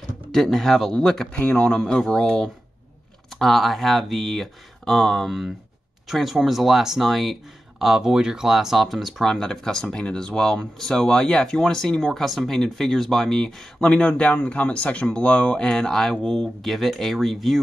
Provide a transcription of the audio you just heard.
Didn't have a lick of paint on them overall. I have the Transformers The Last Knight, Voyager class Optimus Prime that I've custom painted as well. So yeah, if you want to see any more custom painted figures by me, let me know down in the comment section below and I will give it a review.